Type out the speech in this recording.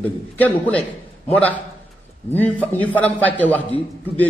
Dëgg kenn ku nekk moo tax ñuy faram fàcce wax ji tuddee.